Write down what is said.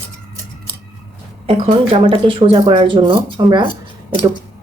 এখন জামাটাকে সোজা করার জন্য আমরা একটু